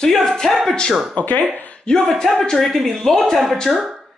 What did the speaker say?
So you have temperature, okay? You have a temperature. It can be low temperature.